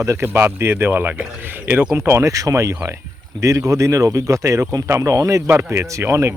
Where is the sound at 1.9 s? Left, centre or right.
Right.